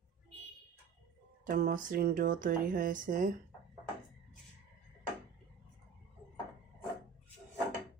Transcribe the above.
একটা মসৃণ ডো তৈরি হয়েছে।